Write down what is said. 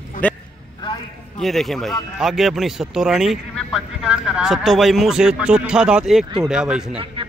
ये देखें भाई आगे अपनी सत्तो रानी, सत्तो भाई मुंह से चौथा दांत एक तोड़िया भाई इसने।